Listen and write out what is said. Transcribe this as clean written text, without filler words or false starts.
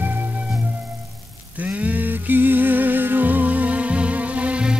Te quiero.